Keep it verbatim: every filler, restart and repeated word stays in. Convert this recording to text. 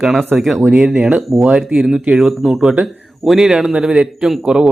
കാണാൻ സാധിക്കുന്ന ഒനീലിനെയാണ്. മൂവായിരത്തി ഇരുന്നൂറ്റി എഴുപത്തൊന്ന് വോട്ടുമായിട്ട് ഒനീലാണ് നിലവിൽ ഏറ്റവും കുറവ്.